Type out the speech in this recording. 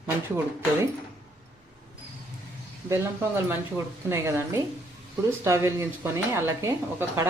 మంచిగా ఉడుకుతుంది. బెల్లం పొంగల్ మంచిగా ఉడుకుతున్నాయి కదండి. ఇప్పుడు స్టవ్ వెలిగించుకొని అలాగే ఒక కడ.